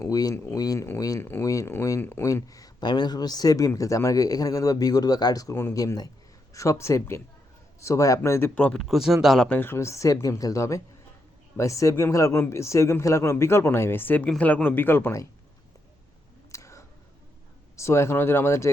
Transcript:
Win win win win win win. ভাই, আমি সব সেফ গেম খেলতে, আমার এখানে কিন্তু বিগত বা কার্ড স্কোর কোনো গেম নাই, সব safe game. So ভাই, আপনি যদি প্রফিট করছেন তাহলে আপনাকে সব সেফ গেম খেলতে হবে ভাই। সেফ গেম খেলার কোনো বিকল্প নাই ভাই, সেফ গেম খেলার কোনো বিকল্প নাই। সো এখন আমাদের।